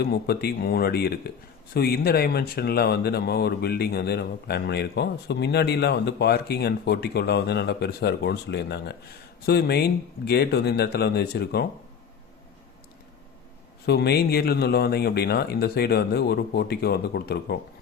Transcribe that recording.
33 அடி இருக்குது. ஸோ இந்த டைமென்ஷனில் வந்து நம்ம ஒரு பில்டிங் வந்து நம்ம பிளான் பண்ணியிருக்கோம். ஸோ முன்னாடிலாம் வந்து பார்க்கிங் அண்ட் போர்ட்டிகோலாம் வந்து நல்லா பெருசாக இருக்கும்னு சொல்லியிருந்தாங்க. So main gate வந்து இந்த இடத்துல வந்து வச்சுருக்கோம். ஸோ மெயின் கேட்லேருந்து உள்ள வந்தீங்க அப்படின்னா இந்த சைடு வந்து ஒரு போர்ட்டிகோ வந்து கொடுத்துருக்கோம்.